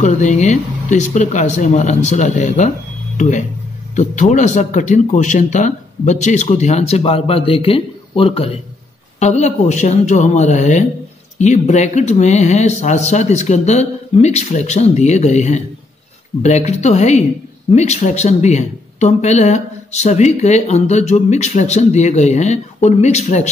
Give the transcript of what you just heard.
कर देंगे तो इस प्रकार से हमारा आंसर आ जाएगा 12। तो थोड़ा सा कठिन क्वेश्चन था, बच्चे इसको ध्यान से बार बार देखें और करें। अगला क्वेश्चन जो हमारा है ये ब्रैकेट में है, साथ साथ इसके अंदर मिक्स फ्रैक्शन दिए गए हैं। ब्रैकेट तो है ही, मिक्स फ्रैक्शन भी है। तो हम पहले सभी के अंदर जो मिक्स फ्रैक्शन दिए गए हैं उन मिक्स फ्रैक्शन।